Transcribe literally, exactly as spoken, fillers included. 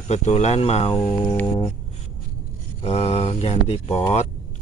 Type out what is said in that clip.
Kebetulan mau eh, ganti pot.